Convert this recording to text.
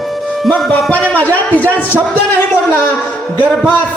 मग बापाने माझ्या तिचा शब्द नाही मोडला. गर्भात.